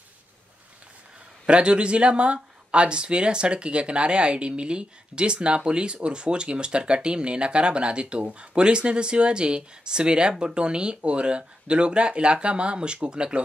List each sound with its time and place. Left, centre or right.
1.4 s speech: right